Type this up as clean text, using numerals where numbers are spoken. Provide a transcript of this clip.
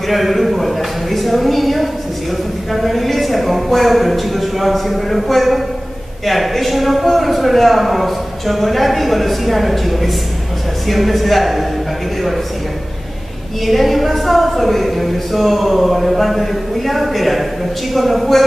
Creó el grupo La Sonrisa de un Niño, se siguió festejando en la iglesia con juegos, que los chicos llevaban siempre los juegos. Eran ellos los juegos, nosotros le dábamos chocolate y golosina a los chicos, que o sea, siempre se da el paquete de golosinas. Y el año pasado fue que empezó la parte de jubilados, que eran los chicos los juegos.